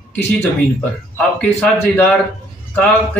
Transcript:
किसी जमीन पर आपके साझेदार का।